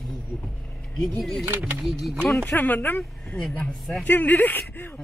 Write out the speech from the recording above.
Gigi gigi gigi gigi. Konuşamadım. Nedense. Şimdilik.